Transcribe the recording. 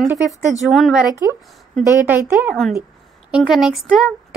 25th June వరకు date అయితే ఉంది. ఇంకా నెక్స్ట్.